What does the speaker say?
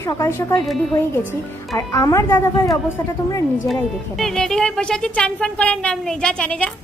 সকাল সকাল রেডি হয়ে গেছি, আর আমার দাদাভাইয়ের অবস্থাটা তোমরা নিজেরাই দেখে নাও। রেডি হয়ে বসে আছি, চান ফান করার নাম নেই, যা চানে যা।